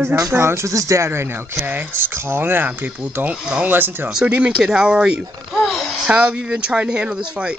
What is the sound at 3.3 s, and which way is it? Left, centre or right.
Speech, centre.